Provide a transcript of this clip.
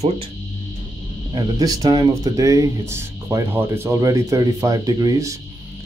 Foot. And at this time of the day, it's quite hot. It's already 35 degrees.